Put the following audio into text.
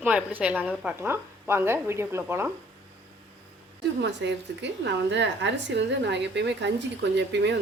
உப்புமா எப்படி செய்யலாங்கிறத பார்க்கலாம். வாங்க வீடியோக்குள்ளே போகலாம். உப்புமா செய்கிறதுக்கு நான் வந்து அரிசி வந்து நான் எப்பயுமே கஞ்சிக்கு கொஞ்சம் எப்பயுமே.